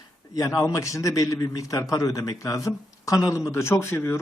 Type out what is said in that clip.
Yani almak için de belli bir miktar para ödemek lazım. Kanalımı da çok seviyorum.